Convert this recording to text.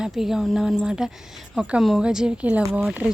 హ్యాపీగా ఉన్నాం అనమాట. ఒక మూగజీవికి ఇలా వాటర్.